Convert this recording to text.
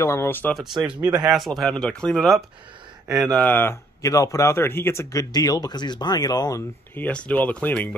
On all stuff. It saves me the hassle of having to clean it up and get it all put out there. And he gets a good deal because he's buying it all and he has to do all the cleaning.